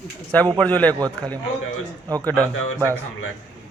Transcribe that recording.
સાહેબ, ઉપર જોઈ લે એક વખત ખાલી. ઓકે, ડન, બસ.